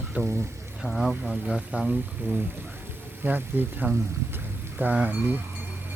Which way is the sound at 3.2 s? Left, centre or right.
Right.